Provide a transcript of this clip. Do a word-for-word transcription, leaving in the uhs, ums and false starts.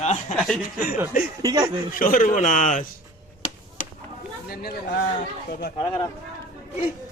ঠিক আছে। সর্বনাশ। খাড়া খাড়া।